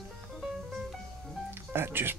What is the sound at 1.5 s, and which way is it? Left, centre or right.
Music, right.